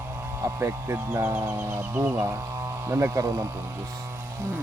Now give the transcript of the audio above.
Affected na bunga na nagkaroon ng fungus.